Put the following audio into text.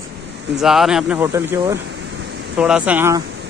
जा रहे हैं अपने होटल की ओर। थोड़ा सा यहाँ।